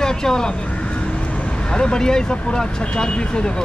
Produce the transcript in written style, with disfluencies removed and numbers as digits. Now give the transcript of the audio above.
अच्छा वाला। अरे बढ़िया है सब पूरा अच्छा, चार पीस है देखो।